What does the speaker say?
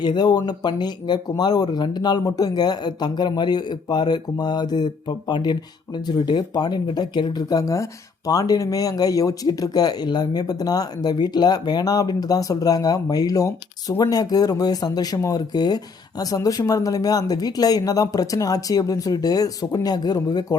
ஏதோ ஒன்று பண்ணி இங்கே குமார் ஒரு 2 நாள் மட்டும் இங்கே தங்குற மாதிரி பாரு குமார், இது பாண்டியன் அப்படின்னு சொல்லிட்டு பாண்டியன் கிட்ட கேட்டுட்டு இருக்காங்க. பாண்டியனுமே அங்கே யோசிச்சுக்கிட்டு இருக்க எல்லாருமே பார்த்தீங்கன்னா இந்த வீட்டில் வேணாம் அப்படின்ட்டு தான் சொல்கிறாங்க. மயிலும் சுகன்யாவுக்கு ரொம்பவே சந்தோஷமாக இருக்குது. சந்தோஷமாக இருந்தாலுமே அந்த வீட்டில் என்னதான் பிரச்சனை ஆச்சு அப்படின்னு சொல்லிட்டு சுகன்யாவுக்கு ரொம்பவே.